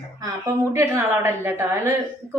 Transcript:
അപ്പൊ മുടി വെട്ടുന്ന ആളവിടെ ഇല്ല കേട്ടോ. അയാള്.